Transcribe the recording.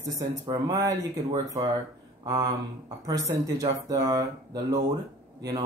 cents per mile. You could work for a percentage of the load.